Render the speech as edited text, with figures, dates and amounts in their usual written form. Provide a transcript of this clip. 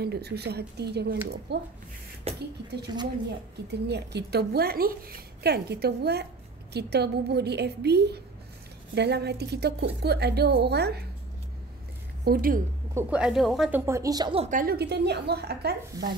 Duk susah hati, jangan duk apa. Okey, kita cuma niat, kita niat, kita buat ni kan, kita buat, kita bubuh di FB, dalam hati kita kot-kot ada orang order, kot-kot ada orang tempah. InsyaAllah kalau kita niat, Allah akan balas.